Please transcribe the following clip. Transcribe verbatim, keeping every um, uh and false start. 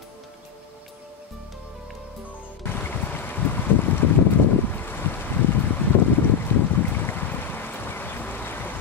(no speech)